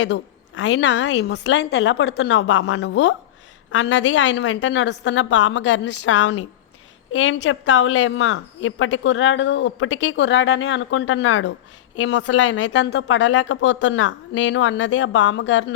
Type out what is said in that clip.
అయినా ఈ ముసలాయనతో ఎలా పడుతున్నావు బామ్మ నువ్వు అన్నది ఆయన వెంట నడుస్తున్న బామ్మగారిని శ్రావణి. ఏం చెప్తావులేమ్మా, ఇప్పటికీ కుర్రాడని అనుకుంటున్నాడు ఈ ముసలాయన, ఇతనితో పడలేకపోతున్నా నేను అన్నది ఆ బామ్మగారు.